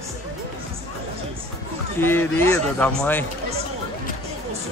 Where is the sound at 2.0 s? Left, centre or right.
Centre.